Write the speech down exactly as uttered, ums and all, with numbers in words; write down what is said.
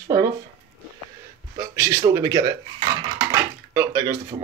Fair enough. But she's still gonna get it. Oh, there goes the